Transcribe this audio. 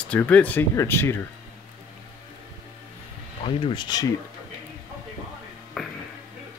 Stupid. See, you're a cheater. All you do is cheat.